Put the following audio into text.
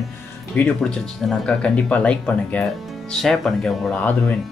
Video பிடிச்சிருந்துச்சுனாக்கா கண்டிப்பாக like பண்ணுங்கள், share பண்ணுங்கள். உங்களோட ஆதரவு எனக்கு.